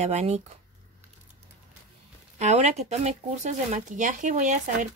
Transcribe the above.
Abanico. Ahora que tome cursos de maquillaje voy a saber.